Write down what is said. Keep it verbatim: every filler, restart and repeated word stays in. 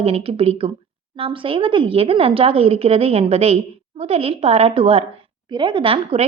பிடிக்கும். நாம் செய்வதில் எது நன்றாக இருக்கிறது என்பதை முதலில் பாராட்டுவார். பிறகுதான் குறை.